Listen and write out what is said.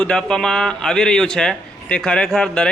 દૂધ આપવામાં આવી રહ્યું છે. તે ખરેખર દરેક.